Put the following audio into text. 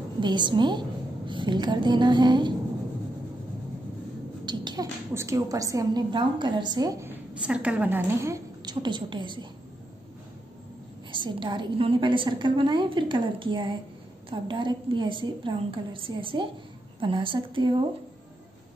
Base में fill कर देना है, ठीक है। उसके ऊपर से हमने ब्राउन कलर से सर्कल बनाने हैं, छोटे छोटे ऐसे ऐसे डायरेक्ट। इन्होंने पहले सर्कल बनाए फिर कलर किया है, तो आप डायरेक्ट भी ऐसे ब्राउन कलर से ऐसे बना सकते हो।